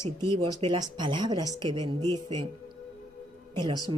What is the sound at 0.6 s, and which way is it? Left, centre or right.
Speech, centre.